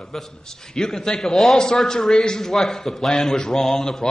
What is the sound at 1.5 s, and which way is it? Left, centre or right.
A man's voice, centre.